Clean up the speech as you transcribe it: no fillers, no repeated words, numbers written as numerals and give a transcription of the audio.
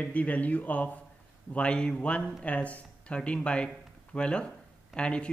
The value of y1 as 13 by 12, and if you